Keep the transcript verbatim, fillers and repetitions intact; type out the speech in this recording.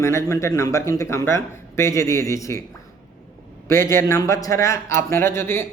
ম্যানেজমেন্টের নাম্বার কিন্তু আমরা পেজে দিয়ে দিচ্ছি। পেজের নাম্বার ছাড়া আপনারা যদি।